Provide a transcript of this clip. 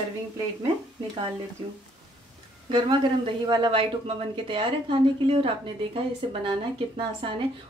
Serving plate में निकाल लेती हूँ। गर्मा गर्म दही वाला वाइट उपमा बनके तैयार है खाने के लिए। और आपने देखा है इसे बनाना कितना आसान है।